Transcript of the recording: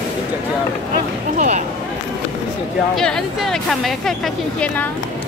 你食食咧。啊，好啊。你食食。对，啊，你这个看卖较新鲜啊。